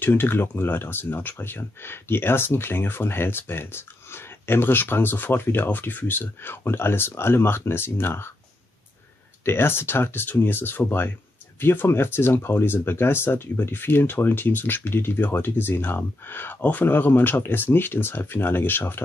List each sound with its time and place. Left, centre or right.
0.0 s speech: left
9.4 s speech: left